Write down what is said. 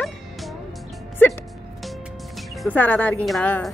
Chit. உஷாரா தான் இருக்கீங்களா?